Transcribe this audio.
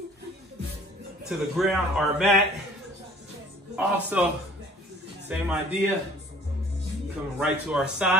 To the ground, our mat. Also, same idea, coming right to our side.